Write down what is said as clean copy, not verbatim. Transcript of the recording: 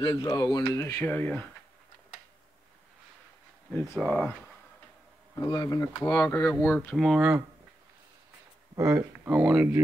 That's all I wanted to show you. It's 11 o'clock. I got work tomorrow. But I wanted to